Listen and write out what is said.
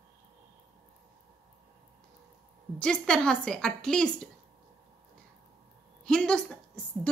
जिस तरह से एटलीस्ट हिंदुस्तान।